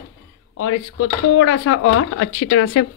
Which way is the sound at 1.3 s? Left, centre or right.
Left.